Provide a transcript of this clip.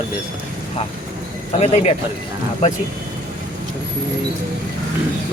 બેસો. હા, તમે તઈ બેઠા. હા, પછી? પછી.